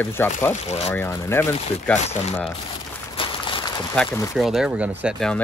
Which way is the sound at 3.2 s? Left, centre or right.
Centre.